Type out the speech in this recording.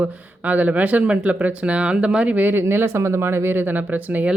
அதில் மெஷர்மெண்ட்டில் பிரச்சனை, அந்த மாதிரி வேறு நில சம்மந்தமான வேறு எதனா பிரச்சனை.